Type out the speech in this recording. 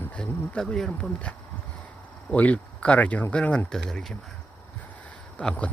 된다고 저는 봅니다. 오일 깔아주는 거는 더 들지만 빵꾸.